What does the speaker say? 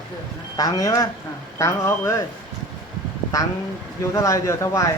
ตังค์ใช่ไหม ตังค์ออกเลย ตังค์อยู่เท่าไหรเดี๋ยวถวาย